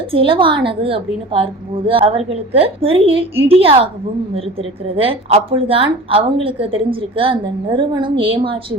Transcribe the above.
செலவானது அப்படின்னு பார்க்கும்போது அவர்களுக்கு பெரிய இடியாகவும் இருந்திருக்கிறது. அப்பொழுதுதான் அவங்களுக்கு தெரிஞ்சிருக்கு அந்த நிறுவனம் ஏமாற்றி.